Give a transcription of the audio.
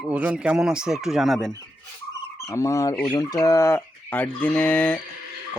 ওজন কেমন আছে একটু জানাবেন। আমার ওজনটা 8 দিনে।